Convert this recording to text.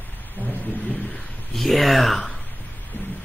Yeah.